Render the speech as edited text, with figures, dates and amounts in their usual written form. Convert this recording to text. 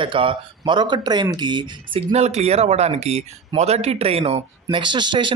మరొక ట్రైన్కి signal clear అవ్వడానికి మొదటి train next station.